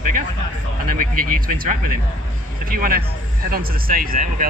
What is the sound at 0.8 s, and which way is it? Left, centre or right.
Speech, right.